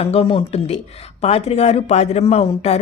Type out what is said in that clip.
సంఘం ఉంటుంది. పాదిరిగారు పాదిరమ్మ ఉంటారు.